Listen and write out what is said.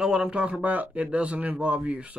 Know what I'm talking about? It doesn't involve you. So.